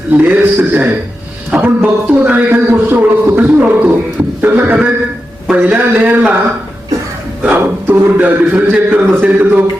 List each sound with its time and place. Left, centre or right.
0.2 s a man's voice: right
7.5 s a man's voice: right